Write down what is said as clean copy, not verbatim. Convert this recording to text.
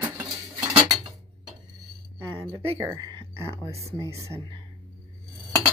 And a bigger Atlas Mason.